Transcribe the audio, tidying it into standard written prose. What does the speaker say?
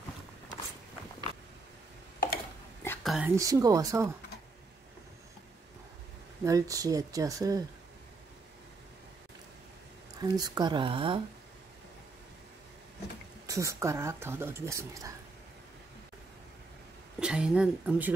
약간 싱거워서 멸치 액젓을 한 숟가락, 두 숟가락 더 넣어주겠습니다. 저희는 음식을